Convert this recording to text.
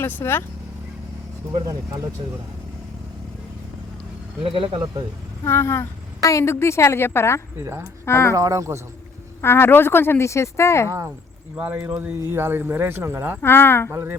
వస్తుందా? చూపెడతాను, కళ్ళు వచ్చేది కూడా ఇళ్ళకెళ్ళి కళ్ళు వస్తుంది. ఆహా. ఎందుకు తీసేయాలి చెప్పరా? ఇదా కళ్ళు రావడం కోసం. ఆహా, రోజు కొంచెం తీసేస్తే. ఇవాళ ఈ రోజు ఇవాళ ఇది మెరేసినాం కదా, మళ్ళీ రేపు.